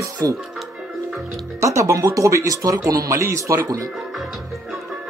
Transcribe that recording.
Fo Tata Bambo tɔgɔ bɛ histoire kɔnɔ, Mali histoire kɔni.